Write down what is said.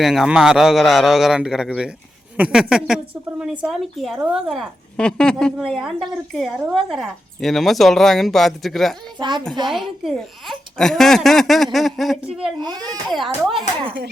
எங்கள் அம்மா அரோகரா அரோகரான்ட்டு கிடக்குது. சுப்பிரமணிய சுவாமிக்கு அரோகரா, மருதமலை ஆண்டவருக்கு அரோகரா, என்னமோ சொல்கிறாங்கன்னு பார்த்துட்டு இருக்கிறேன். கார்த்திகேயனுக்கு அரோகரா, வெற்றிவேல் முருகனுக்கு அரோகரா.